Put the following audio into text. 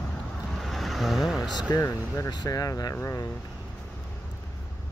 I know, it's scary. You better stay out of that road.